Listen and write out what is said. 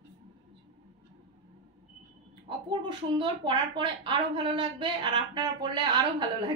অপূর্ব সুন্দর, পরার পরে আরো ভালো লাগবে, আর আপনারা পরলে আরো ভালো লাগবে।